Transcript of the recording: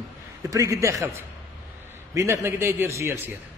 ال prix قداه خاوتي؟ بيناتنا قدا يدير GLC هذا؟